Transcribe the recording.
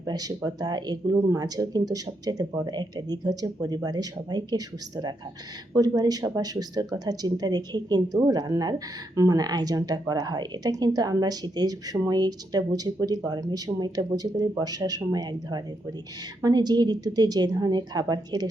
পারিপার্শ্বিকতা এগুলোর মাঝেও কিন্তু সবচাইতে বড় একটা দিক হচ্ছে পরিবারের সবাইকে সুস্থ রাখা। পরিবারের সবার সুস্থর কথা চিন্তা রেখেই কিন্তু রান্নার মানে আয়োজনটা করা হয়। এটা কিন্তু আমরা শীতের সময় একটা বুঝে করি, গরমের সময় একটা বুঝে করি, বর্ষার সময় এক ধরনের করি। মানে যে ঋতুতে যে ধরনের খাবার খেলে।